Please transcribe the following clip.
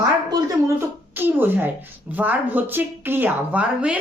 Verb বলতে মূলত কি বোঝায়? ভার্ব হচ্ছে ক্রিয়া। ভার্বের